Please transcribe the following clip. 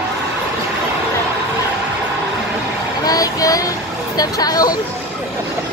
Am I a good stepchild?